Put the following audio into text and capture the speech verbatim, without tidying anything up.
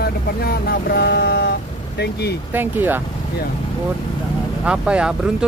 Depannya nabrak tangki. Tangki ya? Iya. Oh, apa ya? Beruntun.